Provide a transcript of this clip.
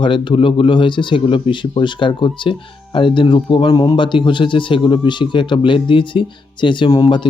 ঘরের ধুলোগুলো হয়েছে সেগুলো পিসি পরিষ্কার করছে। আর এদিন রূপু আবার মোমবাতি ঘষেছে, সেগুলো পিসিকে একটা ব্লেড দিয়েছি, চেঁচে মোমবাতি।